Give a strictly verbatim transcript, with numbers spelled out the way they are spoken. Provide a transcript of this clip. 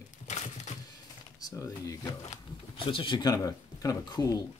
So there you go. So it's actually kind of a kind of a cool